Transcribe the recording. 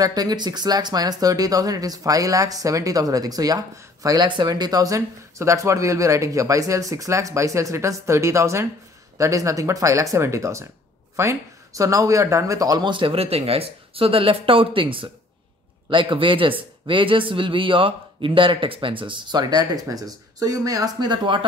Subtracting it, 6 lakhs minus 30,000, it is 5,70,000, I think. So yeah, 5,70,000. So that's what we will be writing here. By sales 6 lakhs, by sales returns 30,000. That is nothing but 5,70,000. Fine. So now we are done with almost everything, guys. So the left out things like wages. Wages will be your indirect expenses. Sorry, direct expenses. So you may ask me that what